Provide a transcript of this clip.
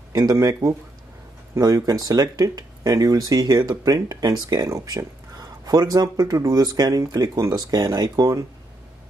In the MacBook. Now you can select it and you will see here the print and scan option. For example, to do the scanning, click on the scan icon.